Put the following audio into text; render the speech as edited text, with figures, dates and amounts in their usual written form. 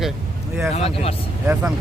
আমাকে মারছে।